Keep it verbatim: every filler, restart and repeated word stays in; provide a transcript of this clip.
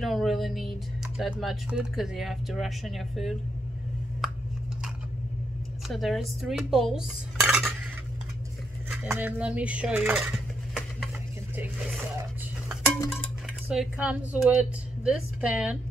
Don't really need that much food because you have to ration your food. So there is three bowls, and then let me show you if I can take this out. So it comes with this pan.